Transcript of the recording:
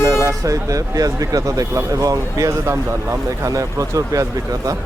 রাজশাহীতে পেঁয়াজ বিক্রেতা দেখলাম এবং পেঁয়াজের দাম জানলাম। এখানে প্রচুর পেঁয়াজ বিক্রেতা।